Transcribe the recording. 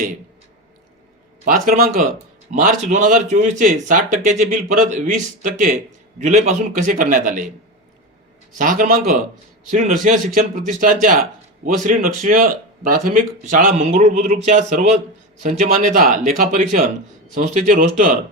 5 क्रमांक, मार्च 2024चे 60 टक्क्याचे बिल परत 20% जुलैपासून कसे करण्यात आले? 6 क्रमांक, श्री नरसिंह शिक्षण प्रतिष्ठानच्या व श्री नरसिंह प्राथमिक शाळा मंगरुळ बुद्रुकच्या सर्व संचमान्यता, लेखापरीक्षण, संस्थेचे रोस्टर.